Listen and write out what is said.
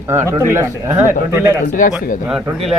20 lakhs, 20 lakhs. 20 lakhs కదా. 20.